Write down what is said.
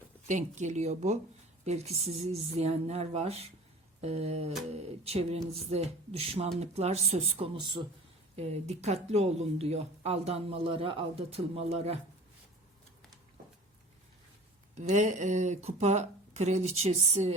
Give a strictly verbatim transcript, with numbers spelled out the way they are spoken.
Denk geliyor bu. Belki sizi izleyenler var. Ee, çevrenizde düşmanlıklar söz konusu. Ee, dikkatli olun diyor. Aldanmalara, aldatılmalara. Ve e, kupa kraliçesi.